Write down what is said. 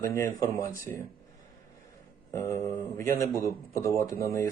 Надання інформації. Я не буду подавати на неї.